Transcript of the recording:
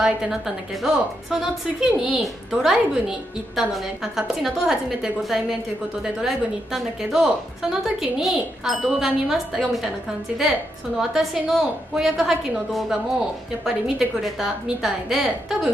イってなったんだけど、その次にドライブに行ったのね。あ、カプチーノと初めてご対面ということでドライブに行ったんだけど、その時に、あ、動画見ましたよみたいな感じで、その私の翻訳破棄の動画もやっぱり見てくれたみたいで、多分。